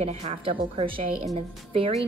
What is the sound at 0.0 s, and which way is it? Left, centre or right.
A woman's voice, right.